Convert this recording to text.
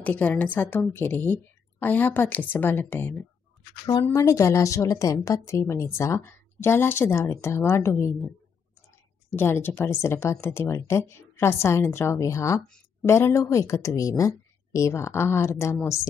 ඇති කරන සතුන් කෙරෙහි අයහපත් ලෙස බලපෑම. රොන් මඩ ජලාශවල තැන්පත් වීම නිසා ජලාශ ධාරිතාව අඩුවීම. ජලජ පරිසර පද්ධතිවලට රසායන ද්‍රව්‍ය හා බැරලෝහ එකතු වීම, ඒවා ආහාර දාම ඔස්සේ.